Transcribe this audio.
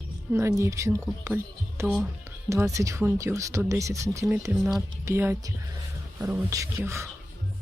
На дівчинку пальто 20 фунтів, 110 сантиметрів на 5 рочків.